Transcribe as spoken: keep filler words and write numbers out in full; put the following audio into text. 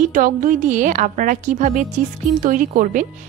এই টক দই দিয়ে আপনারা কিভাবে চিজ ক্রিম তৈরি করবেন।